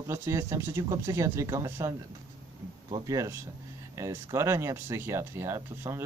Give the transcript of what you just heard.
Po prostu jestem przeciwko psychiatrykom. Po pierwsze, skoro nie psychiatria, to sądzę,